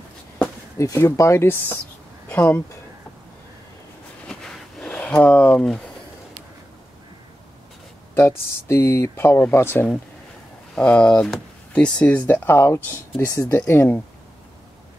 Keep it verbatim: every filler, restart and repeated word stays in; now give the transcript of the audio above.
If you buy this pump, um, that's the power button. Uh, this is the out, this is the in.